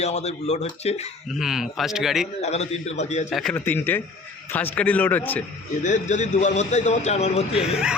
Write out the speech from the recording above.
আমাদের লোড হচ্ছে। ফার্স্ট গাড়ি। এখনো তিনটে বাকি আছে। এখনো তিনটে। ফার্স্ট গাড়ি লোড হচ্ছে। এদের যদি দুবার ভর্তি হয়, তোমার চারবার ভর্তি হবে।